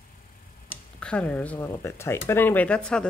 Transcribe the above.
Cutter is a little bit tight. But anyway, that's how